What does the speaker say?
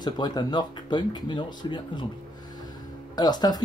Ça pourrait être un orc punk, mais non, c'est bien un zombie. Alors, c'est un free.